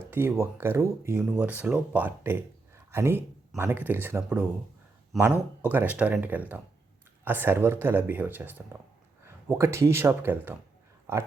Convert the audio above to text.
ప్రతి ఒక్కరూ యూనివర్స్లో పార్టే అని మనకి తెలిసినప్పుడు మనం ఒక రెస్టారెంట్కి వెళ్తాం, ఆ సర్వర్తో ఎలా బిహేవ్ చేస్తుంటాం. ఒక టీ షాప్కి వెళ్తాం, ఆ.